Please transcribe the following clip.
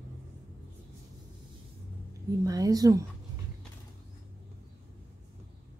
E mais um.